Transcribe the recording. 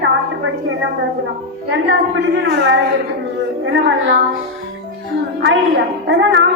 Doctor படிச்சு என்ன பிரயோஜனம்? எந்த ஹாஸ்பிட்டலையும் நம்ம வேலை கிடைக்கலையே, என்ன பண்ணலாம்? ஐடியா. ஏதாவது. நான்.